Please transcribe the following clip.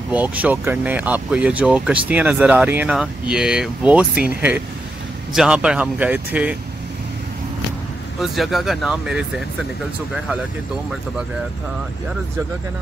Walk shock करने। आपको ये जो कश्तियाँ नज़र आ रही हैं ना, ये वो सीन है जहाँ पर हम गए थे। उस जगह का नाम मेरे जहन से निकल चुका है, हालांकि 2 मरतबा गया था यार। उस जगह का नाम।